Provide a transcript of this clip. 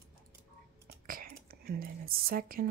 Okay, and then a second.